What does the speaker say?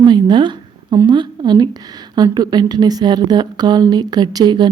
అర్థమైందా అమ్మా అని అంటూ వెంటనే శారద కాల్ని కట్ చేయగానే.